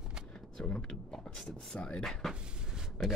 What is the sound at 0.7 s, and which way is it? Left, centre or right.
Speech, left.